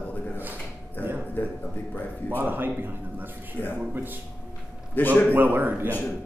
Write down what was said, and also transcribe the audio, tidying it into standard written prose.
They're going to a big bright future. A lot of hype behind them, that's for sure. Yeah. Which there should be. Well earned, yeah. Should.